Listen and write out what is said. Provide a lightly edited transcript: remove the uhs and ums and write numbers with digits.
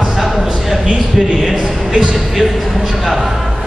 Passar para você a minha experiência, tenho certeza que vocês vão chegar lá.